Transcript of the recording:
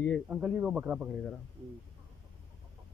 ये अंकल जी, वो बकरा पकड़े जरा।